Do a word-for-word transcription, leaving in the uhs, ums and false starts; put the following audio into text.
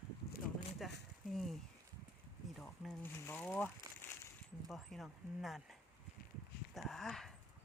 ดอกหนึ่งจ้ะนี่ นี่ดอกหนึ่งเห็นบ่ เห็นบ่พี่น้องนั่น ตา